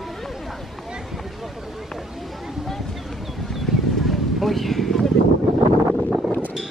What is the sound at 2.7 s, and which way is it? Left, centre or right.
Boat, centre.